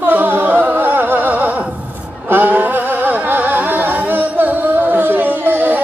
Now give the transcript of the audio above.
Chandra.